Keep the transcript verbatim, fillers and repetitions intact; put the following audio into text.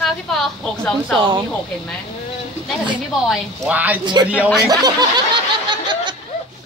พี่ปอ หกสองสองมีหกเห็นไหม ได้ทะเบียนพี่บอย วายตัวเดียวเอง